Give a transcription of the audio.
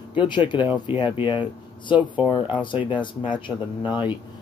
Go check it out if you have yet. So far, I'll say that's match of the night.